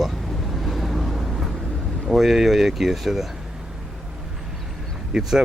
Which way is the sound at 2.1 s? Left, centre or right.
Centre.